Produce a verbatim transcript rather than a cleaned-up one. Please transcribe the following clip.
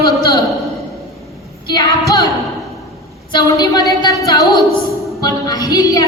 होतं की आपण चौंडीमध्ये तर जाऊच, पण अहिल्या.